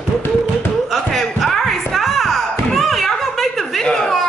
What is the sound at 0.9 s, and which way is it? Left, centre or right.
Music, centre.